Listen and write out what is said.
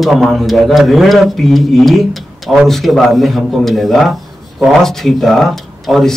का मान हो जाएगा ऋण PE और उसके बाद में हमको मिलेगा कॉस थीटा और।